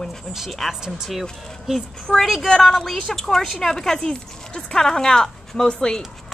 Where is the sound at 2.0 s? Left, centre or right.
Centre.